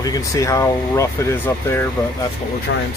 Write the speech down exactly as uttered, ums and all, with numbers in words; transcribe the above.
You can see how rough it is up there, but that's what we're trying